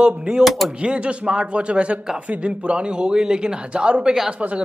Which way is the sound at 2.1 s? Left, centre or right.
Right.